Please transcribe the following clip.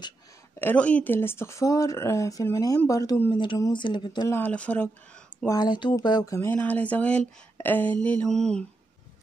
رؤية الاستغفار في المنام برضو من الرموز اللي بتدل على فرج وعلى توبة وكمان على زوال للهموم.